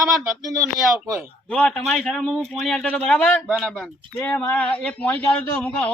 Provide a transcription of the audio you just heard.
મારા પત્ની નો નહીં આવ કોઈ. જો તમારી શરમ હું પોણી આલતો તો બરાબર. બરાબર. તે મારા એ પોણી ચાલુ તો હું કહું.